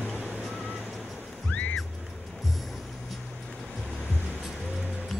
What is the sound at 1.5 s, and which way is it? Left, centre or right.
Boat, left.